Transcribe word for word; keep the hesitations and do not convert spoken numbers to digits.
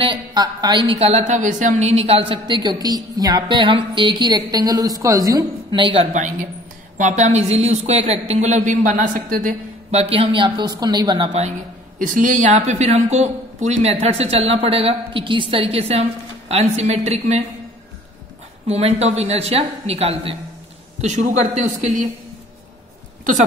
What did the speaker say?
आई निकाला था वैसे हम नहीं निकाल सकते, क्योंकि यहाँ पे हम एक ही रेक्टेंगल उसको अज्यूम नहीं कर पाएंगे। वहाँ पे हम इजीली उसको एक रेक्टेंगुलर बीम बना सकते थे, बाकी हम यहाँ पे उसको नहीं बना पाएंगे। इसलिए यहाँ पे फिर हमको पूरी मेथड से चलना पड़ेगा कि किस तरीके से हम अनसिमेट्रिक में moment of inertia निकालते हैं। तो शुरू करते हैं उसके लिए। तो सब।